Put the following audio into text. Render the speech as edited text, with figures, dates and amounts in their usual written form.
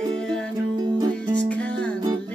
I know it's kinda